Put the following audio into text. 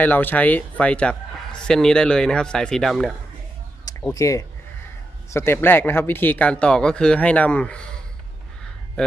ให้เราใช้ไฟจากเส้นนี้ได้เลยนะครับ สายสีดำเนี่ย โอเค step แรกนะครับ วิธีการต่อก็คือให้นำ